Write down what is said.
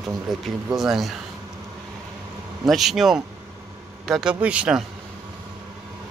Он, блядь, перед глазами. Начнем, как обычно.